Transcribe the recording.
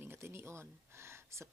Nga tinion sa.